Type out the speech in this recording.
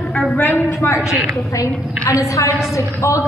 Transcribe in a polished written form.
Around March, April time and is harvested August.